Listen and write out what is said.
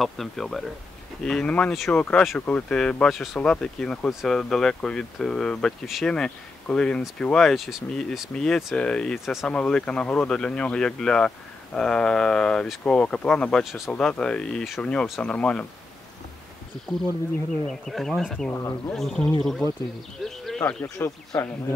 Help them feel better. І нема нічого кращого, коли ти бачиш солдата, який знаходиться далеко від батьківщини, коли він співає чи сміється, і це сама велика нагорода для нього, як для військового капелана, бачити солдата і що в нього все нормально. Яку роль відіграє капеланство в основній роботі? Так, якщо правильно.